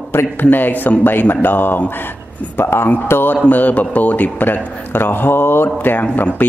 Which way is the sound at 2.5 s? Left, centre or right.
Left.